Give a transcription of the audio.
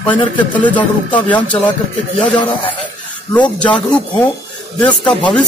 Banner के तले जागरूकता अभियान चला करके किया जा रहा है। लोग जागरूक हों, देश का भविष्य।